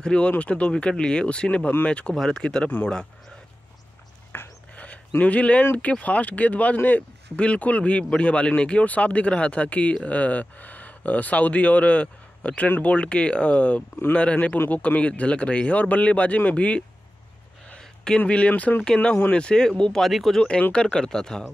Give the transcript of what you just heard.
आखिरी ओवर में उसने 2 विकेट लिए, उसी ने मैच को भारत की तरफ मोड़ा। न्यूजीलैंड के फास्ट गेंदबाज ने बिल्कुल भी बढ़िया बॉलिंग नहीं की और साफ दिख रहा था कि सऊदी और ट्रेंट बोल्ट के न रहने पर उनको कमी झलक रही है। और बल्लेबाजी में भी केन विलियमसन के न होने से वो पारी को जो एंकर करता था।